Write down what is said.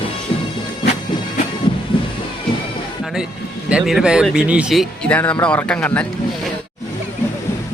ആണ് ബിനീഷ്. ഇതാണ് നമ്മുടെ ഉറക്കം കണ്ണൻ.